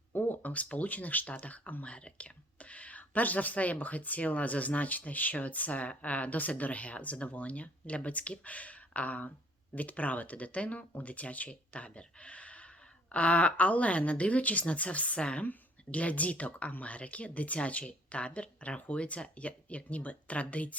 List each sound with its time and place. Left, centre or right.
0.1 s speech: left